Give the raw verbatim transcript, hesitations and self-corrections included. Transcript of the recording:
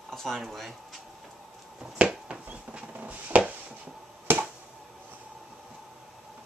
I'll find a way.